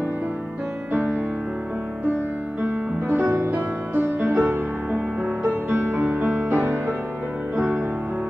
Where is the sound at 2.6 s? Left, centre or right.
Right.